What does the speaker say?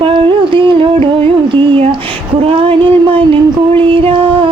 പഴുതിലൊടൊഴുകിയ ഖുർആനിൽ മനം കുളിരാ.